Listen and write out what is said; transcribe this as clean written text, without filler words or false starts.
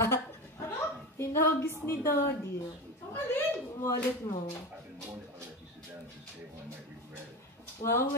Ano? Hinagis ni Daddy. Ang alin? Wallet mo. I've been warned if I let you sit down at this table, I might regret it. Wow.